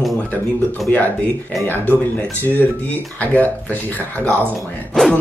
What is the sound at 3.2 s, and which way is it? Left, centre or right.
Speech, left.